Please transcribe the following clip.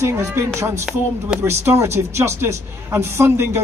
Has been transformed with restorative justice and funding.